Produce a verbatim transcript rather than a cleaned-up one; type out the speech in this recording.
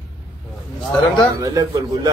استلمتها؟ عمل لك بالقلاش.